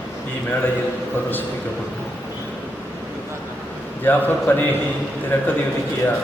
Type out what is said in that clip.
ഈ മേളയിൽ പ്രദർശിപ്പിക്കപ്പെട്ടു. ജാഫർ പനേഹി തിരക്കഥയൊരുക്കിയ.